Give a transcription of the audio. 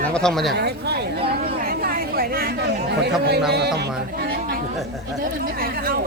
น้ำกระท่อมมาเนี่ย คนชอบของน้ำกระท่อมมา